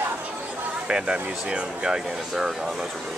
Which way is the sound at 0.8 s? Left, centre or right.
Centre.